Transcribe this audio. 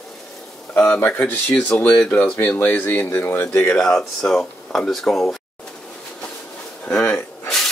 I could just use the lid, but I was being lazy and didn't want to dig it out, so I'm just going with. Alright.